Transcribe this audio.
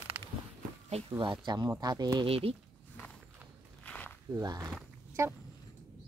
はい、ふわちゃんも食べり。ふわちゃん。